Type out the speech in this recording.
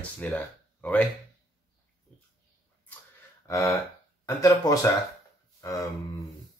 Nila. Okay? Ang Theraphosa,